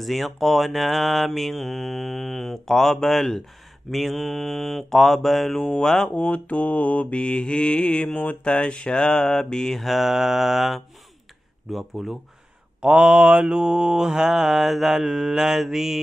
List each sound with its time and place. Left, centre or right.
0.0 s mantra: centre
6.1 s mantra: left; by 12.2 s centre
12.8 s mantra: centre